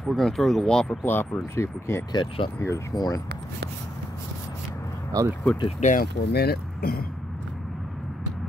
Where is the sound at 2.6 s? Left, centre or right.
Left.